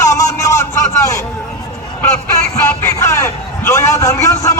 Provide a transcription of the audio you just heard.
सामान्य माणसाचा आहे, प्रत्येक जातीचा आहे, जो या धनगर समाज.